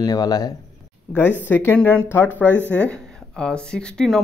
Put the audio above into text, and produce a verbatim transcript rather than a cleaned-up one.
मिलने वाला है। Guys, second and third prize है सिक्सटी।